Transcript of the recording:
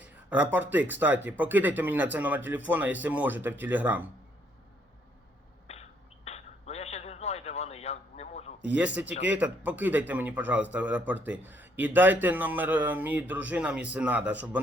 Рапорти, кстати, покидайте мені на цей номер телефона, якщо можете, в Телеграм. Ну, я ще не знаю, де вони, я не можу. Если тільки этот, покидайте мені, пожалуйста, рапорти. І дайте номер мій дружинам, якщо надо, щоб вони.